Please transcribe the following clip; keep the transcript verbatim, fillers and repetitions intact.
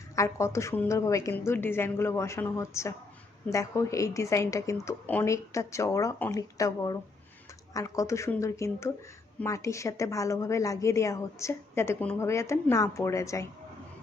আর কত সুন্দরভাবে কিন্তু ডিজাইনগুলো বসানো হচ্ছে। দেখো এই ডিজাইনটা কিন্তু অনেকটা চওড়া, অনেকটা বড়, আর কত সুন্দর কিন্তু মাটির সাথে ভালোভাবে লাগিয়ে দেওয়া হচ্ছে যাতে কোনোভাবে যাতে না পড়ে যায়।